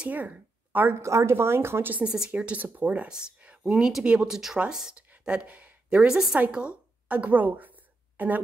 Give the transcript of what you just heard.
Here. Our divine consciousness is here to support us. We need to be able to trust that there is a cycle, a growth, and that